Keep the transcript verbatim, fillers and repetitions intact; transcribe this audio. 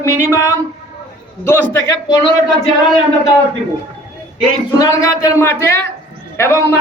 Minimum দশ থেকে পনেরোটা জেলায় আমরা দাওয়াত দিব এই চুনারুঘাটের মাঠে এবং।